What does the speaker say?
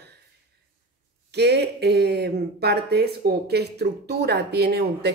¿Qué partes o qué estructura tiene un texto?